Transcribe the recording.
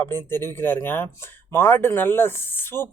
அப்படின்னு தெரிவிக்கிறாருங்க. மாடு நல்ல.